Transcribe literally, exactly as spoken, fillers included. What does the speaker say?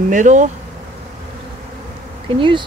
Middle. Can you